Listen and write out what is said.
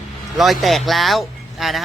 รอยแตกแล้วนะ